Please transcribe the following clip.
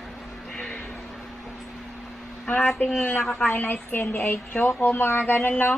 Ang ating nakakain na ice candy ay choco, mga ganun, no?